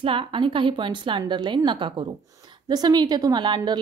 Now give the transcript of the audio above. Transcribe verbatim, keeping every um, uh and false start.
आणि काही पॉईंट्सला अंडरलाईन नका करू. जसं मी इथे तुम्हाला अंडरलाईन.